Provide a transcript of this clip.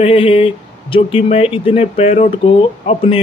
रहे हैं, जो कि मैं इतने पैरोट को अपने।